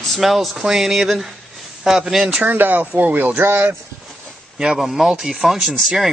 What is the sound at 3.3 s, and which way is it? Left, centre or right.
Speech, right.